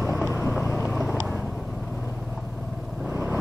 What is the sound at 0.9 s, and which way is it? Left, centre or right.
Vehicle, centre.